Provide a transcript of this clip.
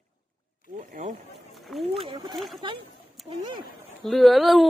โอ้แอว อุ้ยแอวเขาใช้เขาใช้ เหลือแล้ว